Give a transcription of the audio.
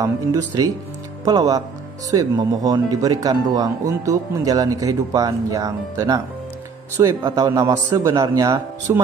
Industri pelawak, Shuib memohon diberikan ruang untuk menjalani kehidupan yang tenang. Shuib atau nama sebenarnya.